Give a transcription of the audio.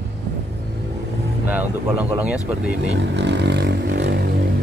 Nah, untuk kolong-kolongnya seperti ini.